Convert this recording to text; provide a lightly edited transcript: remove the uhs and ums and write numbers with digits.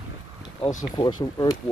Also for some earth.